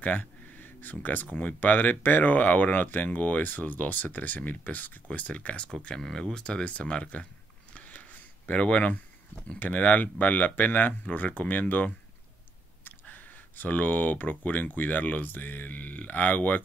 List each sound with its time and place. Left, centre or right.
0.0 s speech: left
5.9 s speech: centre
7.7 s a sound: left
8.5 s speech: left